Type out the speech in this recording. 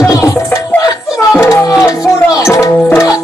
Bhasmasura.